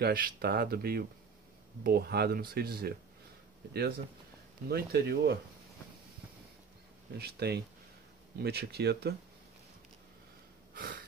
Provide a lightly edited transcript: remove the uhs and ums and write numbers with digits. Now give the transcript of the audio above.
Gastado, meio borrado, não sei dizer. Beleza? No interior, a gente tem uma etiqueta.